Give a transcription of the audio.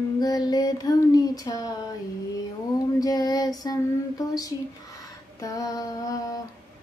मंगल ध्वनि छाई। ओम जय संतोषी माता।